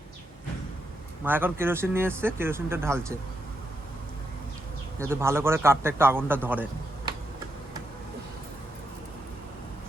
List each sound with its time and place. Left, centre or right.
1.2 s speech: centre
4.9 s speech: centre